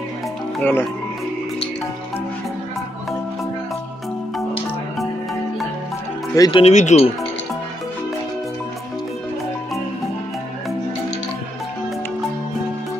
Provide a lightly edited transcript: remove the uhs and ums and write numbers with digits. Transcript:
না, এই তো নিবি তো।